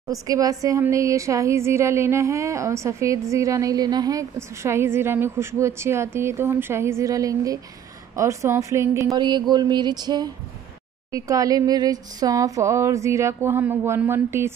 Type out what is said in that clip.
उसके बाद से हमने ये शाही ज़ीरा लेना है और सफ़ेद ज़ीरा नहीं लेना है। शाही ज़ीरा में खुशबू अच्छी आती है तो हम शाही ज़ीरा लेंगे और सौंफ लेंगे। और ये गोल मिर्च है। ये काले मिर्च, सौंफ और ज़ीरा को हम 1-1 टी।